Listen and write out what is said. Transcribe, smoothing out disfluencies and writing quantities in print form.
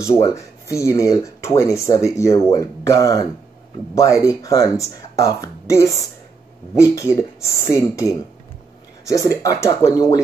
Old, female, 27-year-old, gone by the hands of this wicked sin thing. So you see the attack when you